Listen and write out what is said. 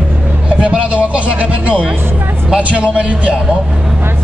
Hai preparato qualcosa anche per noi? Ma ce lo meritiamo?